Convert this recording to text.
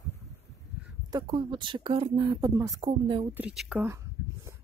Такое вот шикарное подмосковное утречко.